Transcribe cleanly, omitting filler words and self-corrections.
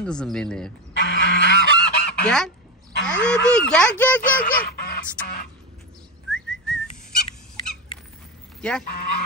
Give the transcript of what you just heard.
Kızım benim. Gel. Gel hadi gel gel gel gel. Gel.